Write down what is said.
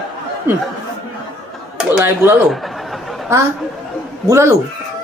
Walay bulalo. Ha? Bulalo.